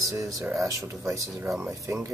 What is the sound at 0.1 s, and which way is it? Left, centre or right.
Speech, right.